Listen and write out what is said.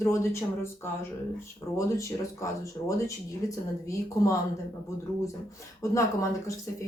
Родичам розкажеш, родичі розказуєш, родичі діляться на дві команди або друзям. Одна команда каже, все.